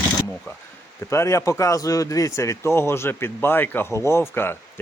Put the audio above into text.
Муха. Тепер я показую, дивіться, від того же пітбайка головка.